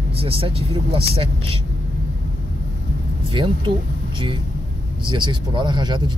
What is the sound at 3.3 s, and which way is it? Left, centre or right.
Speech, right.